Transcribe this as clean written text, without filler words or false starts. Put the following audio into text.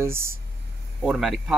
Automatic